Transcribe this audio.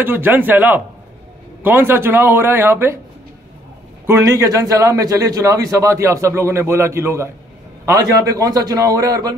जो जन सैलाब, कौन सा चुनाव हो रहा है यहाँ पे? कुढ़नी के जन सैलाब में चलिए चुनावी सभा थी, आप सब लोगों ने बोला कि लोग आए। आज यहाँ पे कौन सा चुनाव हो रहा है अरवल?